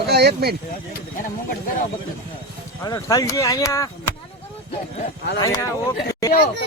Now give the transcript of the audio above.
એક મિનિટ. હાલો સલજી, અહીંયા અહીંયા, ઓકે.